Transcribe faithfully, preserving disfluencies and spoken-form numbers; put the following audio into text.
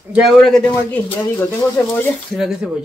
Ya ahora que tengo aquí, ya digo, tengo cebolla, mira qué cebolla.